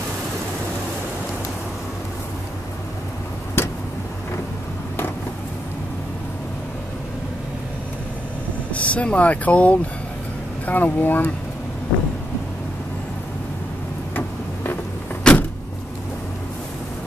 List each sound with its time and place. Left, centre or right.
3.6 s vehicle: left
8.7 s speech: centre
14.1 s a sound: left
15.3 s vehicle: centre